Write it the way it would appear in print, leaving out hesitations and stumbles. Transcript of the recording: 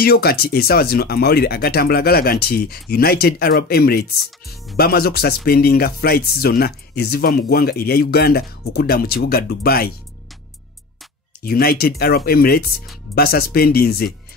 Kati essaawa zino amawulire agatambula galaga nti United Arab Emirates bamaze okususpendinga flights zonna eziva mu ggwanga erya Uganda okudda mu kibuga Dubai. United Arab Emirates basuspendinze.